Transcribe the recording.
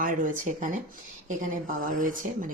রয়েছে এখানে, এখানে বাবা রয়েছে, মানে।